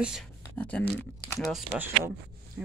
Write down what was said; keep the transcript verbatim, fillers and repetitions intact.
Nothing real special.